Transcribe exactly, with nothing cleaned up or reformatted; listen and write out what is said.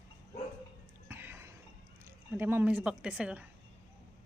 मग ते मम्मीच बघते सगळं.